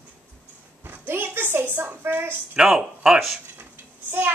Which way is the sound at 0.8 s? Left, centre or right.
Right.